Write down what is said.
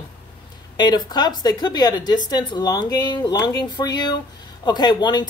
Eight of Cups, they could be at a distance, longing for you. Okay, wanting